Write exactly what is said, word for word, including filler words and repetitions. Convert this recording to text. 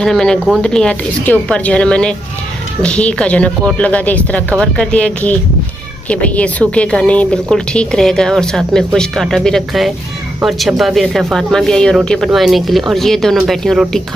ना मैंने गूंद लिया है, तो इसके ऊपर जो है ना मैंने घी का जो है ना कोट लगा दिया, इस तरह कवर कर दिया घी कि भाई ये सूखेगा नहीं, बिल्कुल ठीक रहेगा। और साथ में खुश्क आटा भी रखा है और छब्बा भी रखा है। फातिमा भी आई है रोटी बनवाने के लिए और ये दोनों बैठी हैं रोटी।